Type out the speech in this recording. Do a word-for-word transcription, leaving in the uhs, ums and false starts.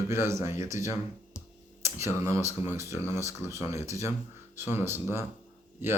Birazdan yatacağım. İnşallah namaz kılmak istiyorum. Namaz kılıp sonra yatacağım. Sonrasında.